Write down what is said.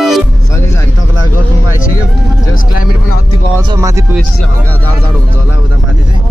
अहिले चाहिँ हामी तकला गर्खुङमा आइसक्यौँ। जस क्लाइमेट पनि अति बवाल छ, माथि पुगेपछि चाहिँ हल्का जाडो जाडो हुन्छ होला उता माथि चाहिँ।